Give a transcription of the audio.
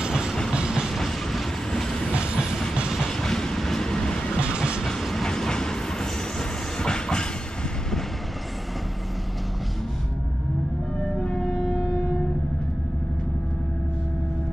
(no speech)